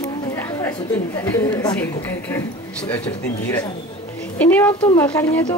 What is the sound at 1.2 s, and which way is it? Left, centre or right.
Speech, centre.